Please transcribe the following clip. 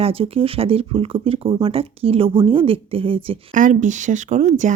রাজকীয় স্বাদের ফুলকপির কোরমাটা কি লোভনীয় দেখতে হয়েছে। আর বিশ্বাস করো, যা